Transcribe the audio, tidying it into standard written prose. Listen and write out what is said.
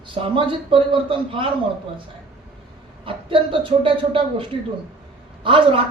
सामाजिक परिवर्तन फार महत्त्वाचं आहे. अत्यंत छोट्या छोट्या गोष्टीतून आज.